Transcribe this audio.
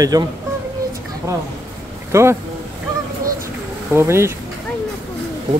Идем. Клубничка. Направо. Кто? Клубничка. Клубничка.